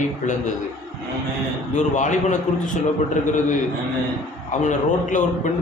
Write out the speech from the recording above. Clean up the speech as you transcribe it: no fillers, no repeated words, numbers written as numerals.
பிளந்தது. இது ஒரு வாலிபனை குறித்து சொல்லப்பட்டிருக்கிறது. அவனை ரோட்ல ஒரு பெண்.